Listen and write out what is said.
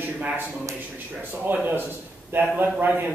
Your maximum masonry stress. So all it does is that left right hand